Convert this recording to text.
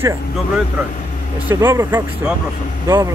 Dobro jutro. Jeste dobro, kako ste? Dobro sam. Dobro.